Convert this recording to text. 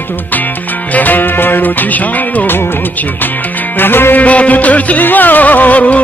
አይኖችሽ አይኖች በፍቅር ሲዞሩ።